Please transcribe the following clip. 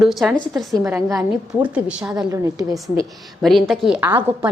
చలనచిత్ర సీమ రంగాన్ని పూర్తి విషాదంలో నెట్టివేసింది. మరి ఇంతకీ ఆ గొప్ప